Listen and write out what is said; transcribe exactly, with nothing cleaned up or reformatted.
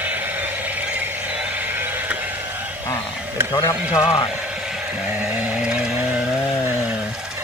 อ่าเล่นโชว์นะครับเล่นโชว์ แน่แน่แน่แน่แน่